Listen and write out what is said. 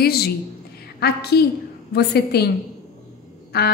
Corrigir. Aqui você tem a